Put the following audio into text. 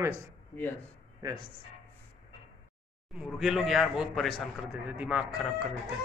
Yes. Yes. मुर्गे लोग यार बहुत परेशान कर देते हैं, दिमाग खराब कर देते हैं।